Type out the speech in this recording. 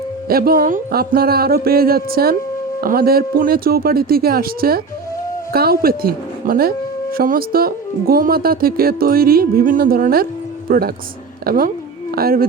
এবং আপনারা আরও পেয়ে যাচ্ছেন আমাদের পুনে চৌপাটি থেকে আসছে কাউপ্যাথি, মানে সমস্ত গোমাতা থেকে তৈরি বিভিন্ন ধরনের প্রোডাক্টস এবং আয়ুর্বেদিক।